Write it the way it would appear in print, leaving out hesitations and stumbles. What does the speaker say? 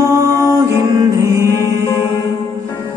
போகின்றேன்.